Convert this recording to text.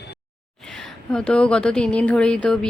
তো গত 3 দিন ধরেই তো।